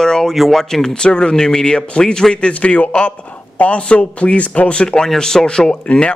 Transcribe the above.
You're watching Conservative New Media. Please rate this video up. Also, please post it on your social network.